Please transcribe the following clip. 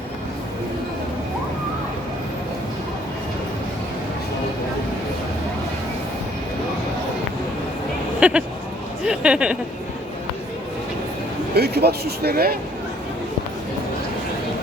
Öykü bak süslere.